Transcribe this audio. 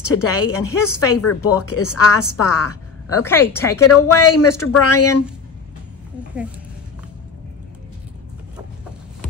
Today, and his favorite book is I Spy. Okay, take it away, Mr. Brian. Okay.